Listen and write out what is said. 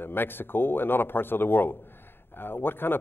Mexico and other parts of the world. What kind of